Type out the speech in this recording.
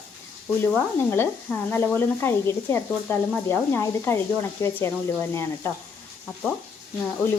ഉലുവ നിങ്ങൾ നല്ലപോലെ ഒന്ന് കഴുകിയിട്ട് ചേർത്ത് കൊടുത്താലും മതിയാവും. ഞാൻ ഇത് കഴുകി ഉണക്കി വെച്ചതാണ് ഉലുവ തന്നെയാണ് കേട്ടോ. അപ്പോൾ ഉലുവ.